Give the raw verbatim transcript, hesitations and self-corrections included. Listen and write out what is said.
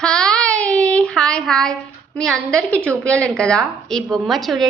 Hi hi hi, మీ అందరికీ చూపించలేను కదా ఈ బొమ్మ చూడండి.